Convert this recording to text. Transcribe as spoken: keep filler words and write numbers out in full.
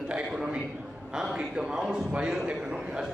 Tentang ekonomi. Ha, kita mahu supaya ekonomi.